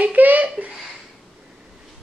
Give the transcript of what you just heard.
Like it?